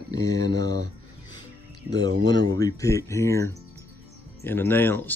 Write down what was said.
And the winner will be picked here and announced.